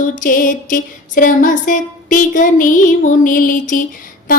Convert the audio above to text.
చేర్చి శ్రమశక్తిగా నీవు నిలిచి.